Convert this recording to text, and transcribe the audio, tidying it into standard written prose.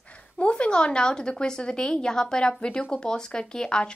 Moving on now to the quiz of the day. यहाँ पर आप वीडियो को पॉज करके आज